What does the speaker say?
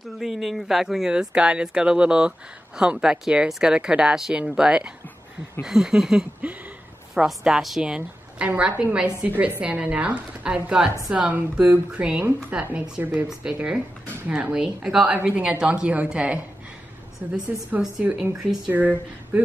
Leaning back, looking at this guy, and it's got a little hump back here. It's got a Kardashian butt. Frostashian. I'm wrapping my Secret Santa now. I've got some boob cream that makes your boobs bigger, apparently. I got everything at Don Quixote. So this is supposed to increase your boob.